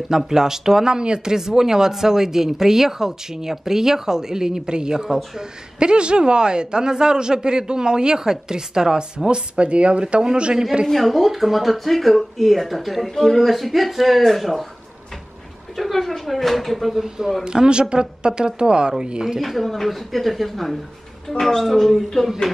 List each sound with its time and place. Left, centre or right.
0.1 s speech: centre
9.3 s speech: right
10.9 s speech: centre
13.4 s speech: centre
15.7 s speech: centre
16.9 s speech: centre
17.5 s speech: right
19.4 s speech: centre
21.3 s speech: centre